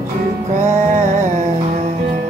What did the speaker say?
You cry.